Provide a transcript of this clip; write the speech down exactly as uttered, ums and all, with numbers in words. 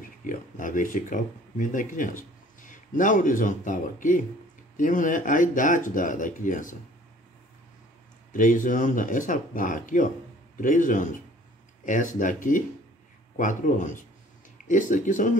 Aqui, ó, na vertical, comprimento da criança. Na horizontal aqui, temos, né, a idade da, da criança. Três anos, essa barra aqui, ó, três anos. Essa daqui, quatro anos. Esses aqui são os